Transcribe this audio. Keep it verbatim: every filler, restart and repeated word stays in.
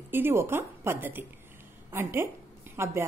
ఇది ఒక పద్ధతి. అంటే అభ్యాసం.